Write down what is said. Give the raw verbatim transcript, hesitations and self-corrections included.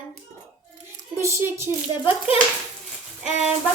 Bu şekilde bakın. Ee, bak.